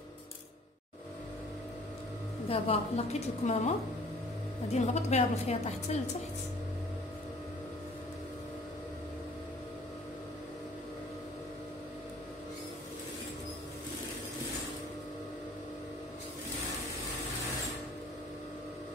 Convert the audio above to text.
دابا لقيت الكمامة، غادي نهبط بها بالخياطه حتى لتحت.